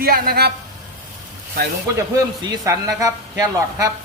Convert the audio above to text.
ยนะครับ ใส่ลงก็จะเพิ่มสีสันนะครับ แครอทครับ